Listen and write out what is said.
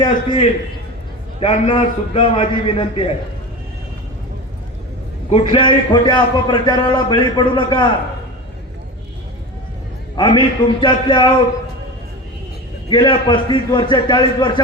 असतील त्यांना सुद्धा माझी विनंती आहे, कुठल्याही खोट्या अपप्रचाराला बळी पडू नका. आम्ही तुमच्यातले आहोत. गेल्या 35 वर्ष, 40 वर्ष.